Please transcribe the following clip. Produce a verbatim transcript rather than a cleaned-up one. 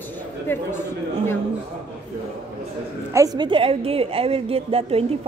Turkish. Yeah. It's better I will give, I will get that twenty-five.